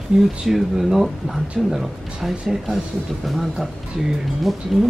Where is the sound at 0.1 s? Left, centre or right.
Right.